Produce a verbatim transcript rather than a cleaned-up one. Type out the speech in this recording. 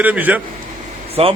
Veremeyeceğim. Sağ.